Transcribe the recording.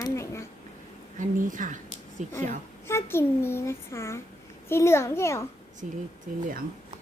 อันไหนนะ อันนี้ค่ะ สีเขียว ถ้ากินนี้นะคะ สีเหลืองไม่ใช่เหรอ สีเหลือง